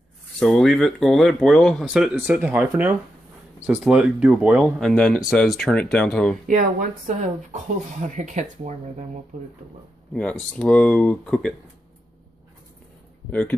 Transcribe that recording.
So we'll leave it, we'll let it boil. I set it to high for now. So it's to let it do a boil, and then it says turn it down to... Yeah, once the cold water gets warmer, then we'll put it to low. Yeah, slow cook it. Okie.